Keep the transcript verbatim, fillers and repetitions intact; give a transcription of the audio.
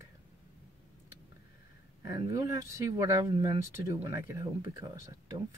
And we will have to see what I will manage to do when I get home, because I don't